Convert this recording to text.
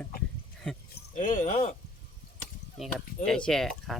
เออเออ นี่ครับใจแช่ขา